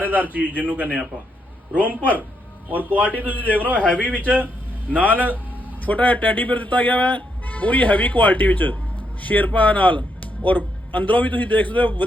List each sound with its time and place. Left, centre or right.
0.0 s a man's voice: right
2.9 s speech: left
3.5 s a man's voice: right
5.8 s speech: left